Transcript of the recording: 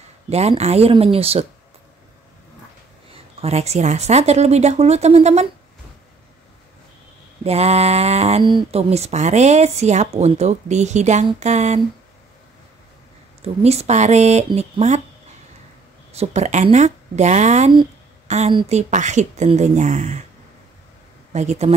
Dan air menyusut. Koreksi rasa terlebih dahulu teman-teman. Dan tumis pare siap untuk dihidangkan. Tumis pare nikmat, super enak, dan anti pahit tentunya. Bagi teman